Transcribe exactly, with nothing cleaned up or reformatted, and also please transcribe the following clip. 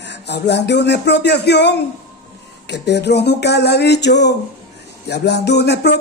Hablan de una expropiación que Petro nunca la ha dicho, y hablan de una expropiación.